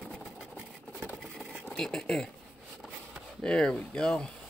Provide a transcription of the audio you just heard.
There we go.